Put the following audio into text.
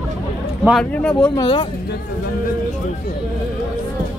Market में बहुत मज़ा।